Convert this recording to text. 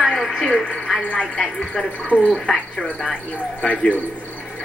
Style too. I like that. You've got a cool factor about you. Thank you.